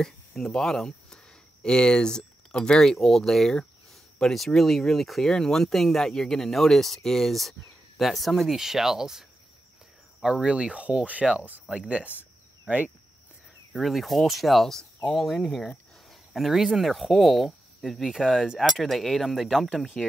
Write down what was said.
In the bottom is a very old layer, but it's really, really clear. And one thing that you're going to notice is that some of these shells are really whole shells, like this, right? They're really whole shells all in here. And the reason they're whole is because after they ate them, they dumped them here.